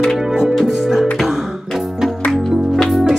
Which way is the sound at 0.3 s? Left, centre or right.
Centre.